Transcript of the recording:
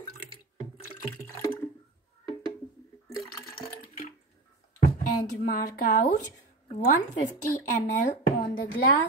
And mark out 150 ml on the glass.